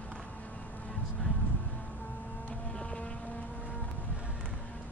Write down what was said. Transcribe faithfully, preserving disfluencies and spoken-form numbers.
Yeah, it's nice.